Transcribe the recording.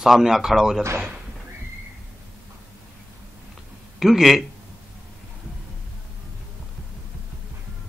सामने आ खड़ा हो जाता है, क्योंकि।